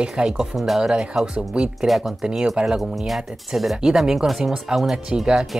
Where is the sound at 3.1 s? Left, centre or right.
Centre.